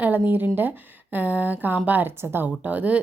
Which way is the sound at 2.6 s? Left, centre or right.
Centre.